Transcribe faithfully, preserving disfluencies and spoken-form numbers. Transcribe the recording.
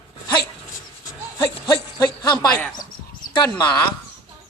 เฮ้ย เฮ้ย เฮ้ย เฮ้ย ห้ามไป กั้นหมา